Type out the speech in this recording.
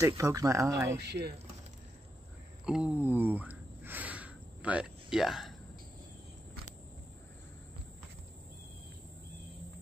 Stick poked my eye. Oh shit. Ooh. But yeah.